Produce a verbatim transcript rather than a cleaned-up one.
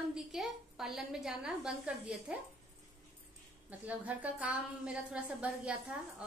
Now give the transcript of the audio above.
दी के पार्लर में जाना बंद कर दिए थे, मतलब घर का काम मेरा थोड़ा सा बढ़ गया था।